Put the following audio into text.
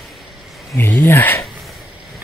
Nghỉ.